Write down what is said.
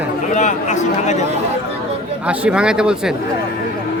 আমরা 80 ভাঙা যাবে। 80 ভাঙাইতে বলছেন।